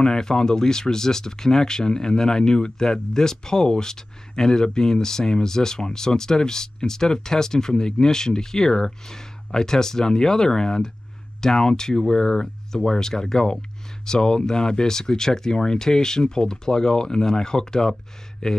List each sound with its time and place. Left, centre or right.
0.0 s speech: left